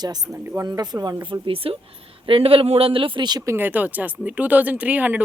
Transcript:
వచ్చేస్తుందండి. Wonderful wonderful పీసు. 2300 free shipping అయితే వచ్చేస్తుంది. 2300.